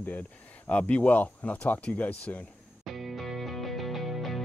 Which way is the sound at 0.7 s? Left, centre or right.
Left.